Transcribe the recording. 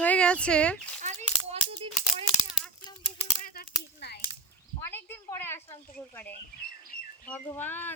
হয়ে গেছে। আমি কতদিন পরে যে আসলাম পুকুর পাড়ে তার ঠিক নাই, অনেকদিন পরে আসলাম পুকুর পাড়ে। ভগবান।